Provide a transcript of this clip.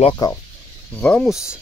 Local. Vamos